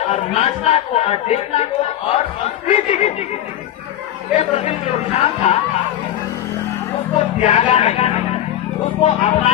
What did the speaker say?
और नाचना को और देखना को और संस्कृति को के प्रति जो रुझान था उसको त्यागा नहीं, उसको अपना।